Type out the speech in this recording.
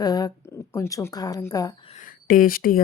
కొంచెం కారంగా, టేస్టీగా.